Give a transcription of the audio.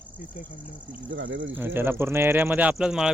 इथे खाल्लं. तिथं खाली. त्याला पूर्ण एरियामध्ये आपलाच माळा.